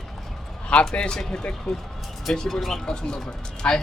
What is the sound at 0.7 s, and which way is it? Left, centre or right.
Speech, left.